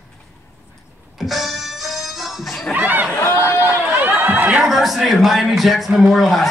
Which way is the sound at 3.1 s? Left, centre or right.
Left.